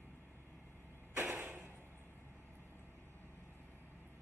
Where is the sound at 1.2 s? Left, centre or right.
Right.